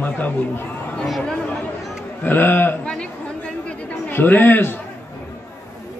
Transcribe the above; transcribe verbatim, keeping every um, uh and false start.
માતા બોલું છું. પેલા સુરેશ.